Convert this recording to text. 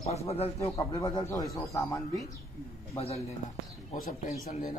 Purse बदलते हो, कपड़े बदलते हो, ऐसे वो सामान भी बदल लेना, वो सब टेंशन लेना।